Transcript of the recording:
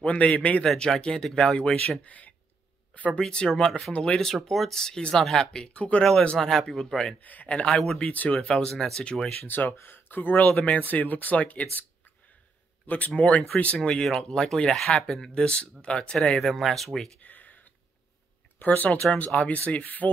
When they made that gigantic valuation. Fabrizio Romano, from the latest reports, he's not happy. Cucurella is not happy with Brighton, and I would be too if I was in that situation. So Cucurella, the Man City, looks like it's looks more increasingly, likely to happen this today than last week. Personal terms, obviously, full.